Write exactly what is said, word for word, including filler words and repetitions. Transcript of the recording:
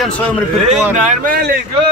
В своем репертуаре. Нормально.